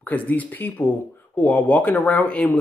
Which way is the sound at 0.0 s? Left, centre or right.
Centre.